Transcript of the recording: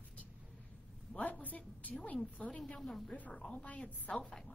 What was it doing floating down the river all by itself, I wondered?